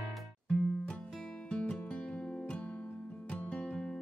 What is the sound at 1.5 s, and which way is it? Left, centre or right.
Music, left.